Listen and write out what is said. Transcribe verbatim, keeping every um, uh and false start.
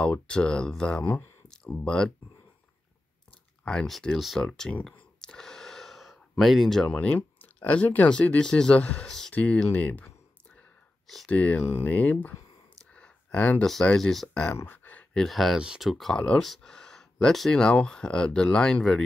uh, them, but I'm still searching. Made in Germany. As you can see, this is a steel nib. Steel nib, and the size is M. It has two colors. Let's see now uh, the line variation.